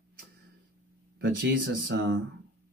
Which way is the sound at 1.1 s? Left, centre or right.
Right.